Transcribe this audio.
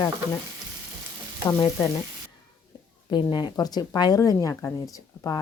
ആക്കുന്ന സമയത്ത് തന്നെ പിന്നെ കുറച്ച് പയറ് കഞ്ഞി ആക്കാമെന്ന് വിചാരിച്ചു. അപ്പോൾ.